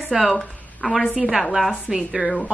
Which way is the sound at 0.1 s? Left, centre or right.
Centre.